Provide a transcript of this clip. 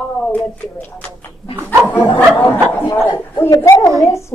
Oh, let's hear it. I love you. Well, you better miss